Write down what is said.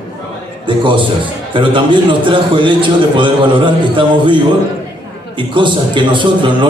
De cosas, pero también nos trajo el hecho de poder valorar que estamos vivos y cosas que nosotros no.